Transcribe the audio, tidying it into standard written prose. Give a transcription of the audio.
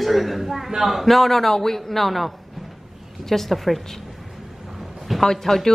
No. No, no, no, we no, no. Just the fridge. Hồi trưa.